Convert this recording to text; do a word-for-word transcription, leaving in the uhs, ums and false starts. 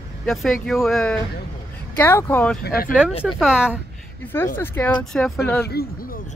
Jeg fik jo øh, gavekort af Flemsefar i fødselsdagsgave til at få lavet.